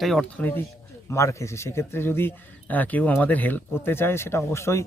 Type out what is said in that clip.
অর্থনৈতিক মার খেয়েছে। সেক্ষেত্রে যদি কেউ আমাদের হেল্প করতে চায়, সেটা অবশ্যই।